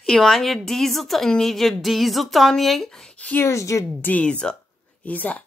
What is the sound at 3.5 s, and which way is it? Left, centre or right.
Speech, left.